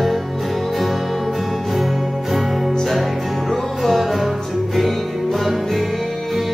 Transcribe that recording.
น ใจก็รู้ว่าเราจะมีกันวันนี้